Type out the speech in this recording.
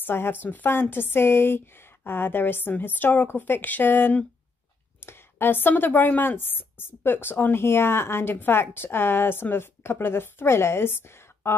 I have some fantasy, there is some historical fiction, some of the romance books on here, and in fact, a couple of the thrillers.